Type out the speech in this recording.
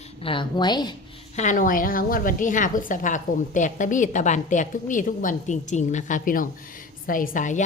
หวยฮานอยนะคะ งวดวันที่ 5 พฤษภาคม แตกตะบี้ตะบันแตกทุกวี่ทุกวันจริงๆ นะคะ พี่น้อง ใส่สายา